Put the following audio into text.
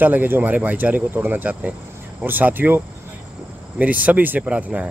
लगे जो हमारे भाईचारे को तोड़ना चाहते हैं। और साथियों, मेरी सभी से प्रार्थना है।